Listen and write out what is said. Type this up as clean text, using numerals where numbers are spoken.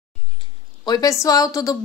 Oi pessoal, tudo